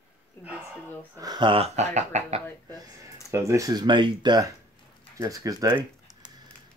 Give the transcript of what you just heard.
This is awesome. I really like this. So this has made Jessica's day.